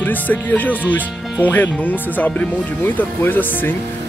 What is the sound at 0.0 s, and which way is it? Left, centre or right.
Speech, left.